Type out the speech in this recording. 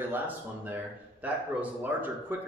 Last one there, that grows larger quicker.